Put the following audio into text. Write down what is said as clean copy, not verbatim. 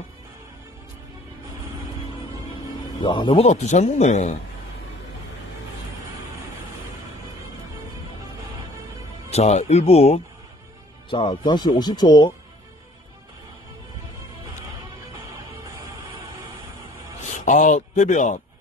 야, 내보다 더 잘 먹네. 자, 1분. 자, 다시 50초. 아, 베베야.